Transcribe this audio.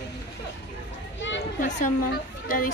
Here's some of Daddy's.